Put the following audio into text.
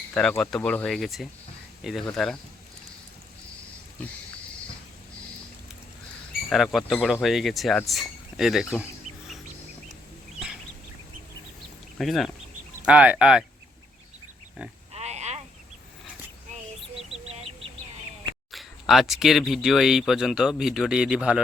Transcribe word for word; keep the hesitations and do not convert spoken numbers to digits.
তারা কত বড় হয়ে গেছে। এই দেখো তারা, তারা কত বড় হয়ে গেছে আজ। এই দেখো, দেখেছ? আয় আয়। আজকের ভিডিও এই পর্যন্ত। ভিডিওটি যদি ভালো।